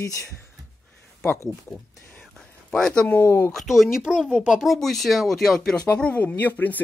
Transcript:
Покупку. Поэтому, кто не пробовал, попробуйте. Вот я вот первый раз попробовал, мне, в принципе,